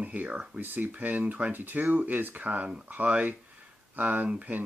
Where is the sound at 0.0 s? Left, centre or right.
Right.